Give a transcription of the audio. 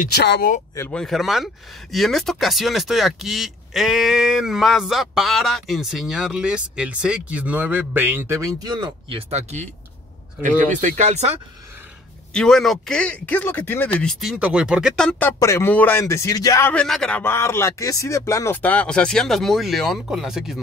Chavo, el buen Germán. Y en esta ocasión estoy aquí en Mazda para enseñarles el CX-9 2021. Y está aquí. Saludos. El que viste y calza. Y bueno, ¿qué es lo que tiene de distinto, güey? ¿Por qué tanta premura en decir, ya ven a grabarla? ¿Qué si de plano está? O sea, si andas muy león con la CX-9.